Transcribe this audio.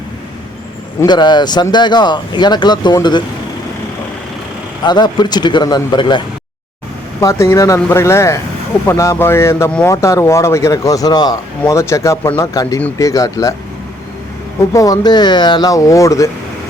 சந்தேகம் எனக்கெல்லாம் தோணுது. அதான் பிரிச்சுட்டு இருக்கிறேன் நண்பர்களே. பார்த்தீங்கன்னா நண்பர்களே, இப்போ நாம் இந்த மோட்டார் ஓட வைக்கிறக்கோசரம் மொதல் செக்கப் பண்ணால் கண்டினியூட்டியே காட்டல. இப்போ வந்து எல்லாம் ஓடுது.